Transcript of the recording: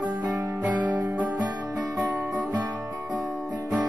(no speech)